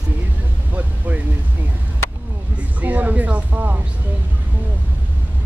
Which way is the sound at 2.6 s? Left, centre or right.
Centre.